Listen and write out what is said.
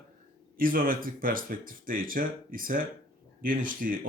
İzometrik perspektifte ise genişliği